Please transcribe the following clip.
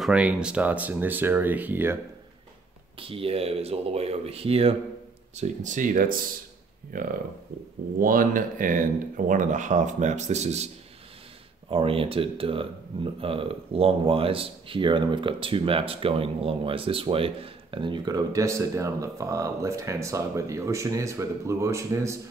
Ukraine starts in this area here. Kiev is all the way over here. So you can see that's one and one and a half maps. This is oriented longwise here, and then we've got two maps going longwise this way. And then you've got Odessa down on the far left-hand side where the ocean is, where the blue ocean is.